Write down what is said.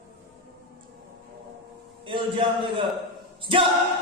Iljang lega. Sejak.